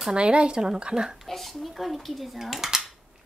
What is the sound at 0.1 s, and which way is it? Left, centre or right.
Speech, right.